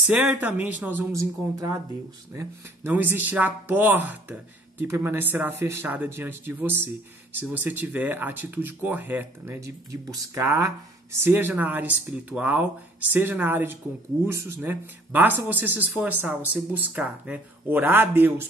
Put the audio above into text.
Certamente nós vamos encontrar a Deus, né? Não existirá porta que permanecerá fechada diante de você, se você tiver a atitude correta, né? De buscar, seja na área espiritual, seja na área de concursos, né? Basta você se esforçar, você buscar, né? Orar a Deus.